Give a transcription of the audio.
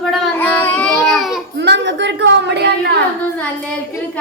ഇവിടെ വന്നാ ഒരു കോമഡി ഒന്നും നല്ല.